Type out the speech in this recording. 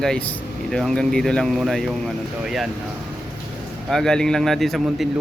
Guys, dito hanggang dito lang muna yung ano to. Yan. Kagaling lang natin sa Muntinlupa.